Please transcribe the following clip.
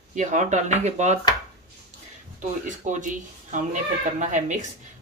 ये हाफ डालने के बाद तो इसको जी हमने फिर करना है मिक्स।